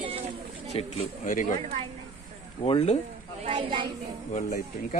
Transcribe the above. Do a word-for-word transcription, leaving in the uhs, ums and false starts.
చెట్లు. Very good. World world life. ఇంకా?